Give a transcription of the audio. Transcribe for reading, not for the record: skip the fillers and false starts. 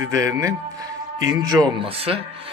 Değerinin ince olması.